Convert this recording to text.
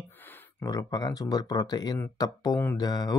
merupakan sumber protein tepung daun.